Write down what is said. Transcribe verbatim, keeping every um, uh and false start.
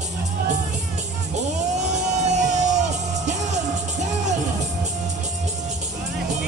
Oh! Down! Down!